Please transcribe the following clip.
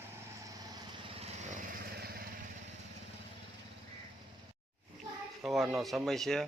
સવારનો સમય છે.